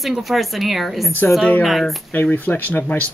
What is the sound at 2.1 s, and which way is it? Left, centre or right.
Speech, left.